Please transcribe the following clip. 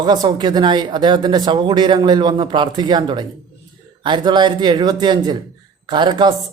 രോഗസൗഖ്യത്തിനായി അദ്ദേഹത്തിന്റെ ശവകുടീരങ്ങളിൽ വന്ന് പ്രാർത്ഥിക്കാൻ തുടങ്ങി. 1975 കാരക്കാസ്